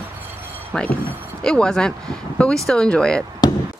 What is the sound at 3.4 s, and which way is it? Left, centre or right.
Basketball bounce, left.